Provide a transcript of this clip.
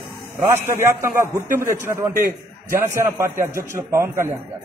రాష్ట్ర వ్యాప్తంగా గుర్తింపు తెచ్చినటువంటి జనసేన పార్టీ అధ్యక్షులు పవన్ కళ్యాణ్ గారు.